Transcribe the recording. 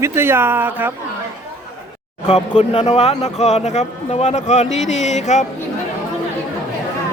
วิทยาครับ ขอบคุณนวนครนะครับ นวนครดีๆครับ